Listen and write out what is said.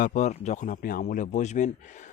তারপর যখন আপনি আমলে বসবেন,